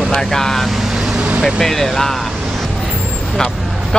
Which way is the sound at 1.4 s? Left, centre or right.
Centre.